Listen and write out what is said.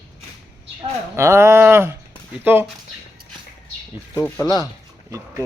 Ah, ito. Ito pala. Ito.